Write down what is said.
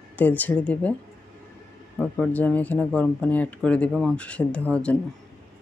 তেল ছেড়ে দিবে। ওই পর্যায়ে আমি এখানে গরম পানি অ্যাড করে দিব মাংস সেদ্ধ হওয়ার জন্য।